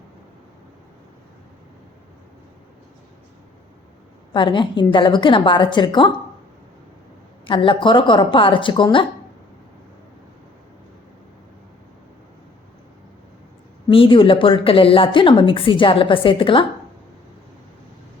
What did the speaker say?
பாருங்கள், இந்த அளவுக்கு நம்ம அரைச்சிருக்கோம். நல்லா கொர கொரப்பாக அரைச்சிக்கோங்க. மீதி உள்ள பொருட்கள் எல்லாத்தையும் நம்ம மிக்சி ஜாரில் இப்போ சேர்த்துக்கலாம்.